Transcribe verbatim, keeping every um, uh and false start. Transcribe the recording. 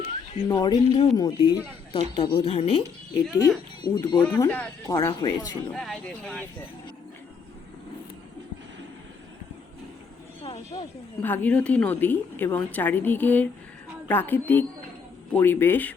নরেন্দ্র মোদীর তত্ত্বাবধানে এটি উদ্বোধন করা হয়েছিল। ভাগীরথী নদী এবং চারিদিকের প্রাকৃতিক পরিবেশ।